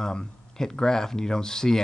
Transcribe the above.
hit graph and you don't see